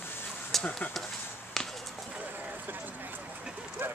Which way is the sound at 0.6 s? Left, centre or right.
Left.